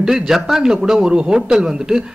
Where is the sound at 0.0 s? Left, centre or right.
Centre.